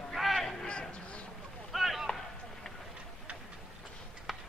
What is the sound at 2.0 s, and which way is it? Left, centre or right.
Run, centre.